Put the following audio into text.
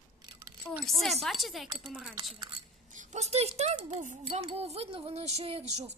Ось, все, бачите, яке помаранчеве. Просто і так був, вам було видно, воно що як жовте.